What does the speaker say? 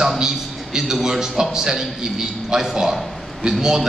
Leaf is the world's top-selling EV by far, with more